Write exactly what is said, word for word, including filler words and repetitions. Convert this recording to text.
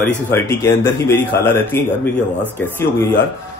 हमारी सोसाइटी के अंदर ही मेरी खाला रहती है। यार, मेरी आवाज़ कैसी हो गई यार।